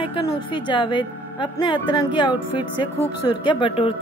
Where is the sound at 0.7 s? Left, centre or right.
Centre.